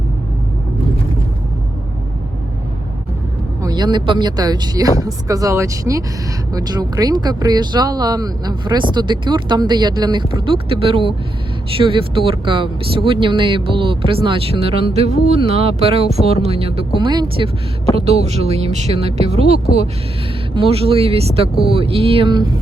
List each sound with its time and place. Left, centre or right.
3.6 s speech: centre
20.6 s speech: right